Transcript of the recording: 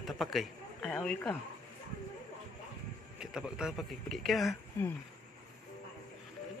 Tapak eh. Ay, awi ka. Tapak, tapak eh. Pagi ka, ha?